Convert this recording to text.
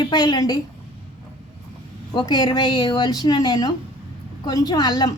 ఉల్లిపాయలండి ఒక 20 ఒలిచిన నేను. కొంచెం అల్లం.